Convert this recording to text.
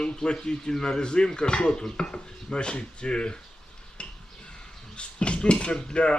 Уплотнительна резинка. Що тут? Значить, штуцер для